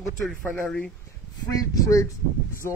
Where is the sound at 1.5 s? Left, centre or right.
Left.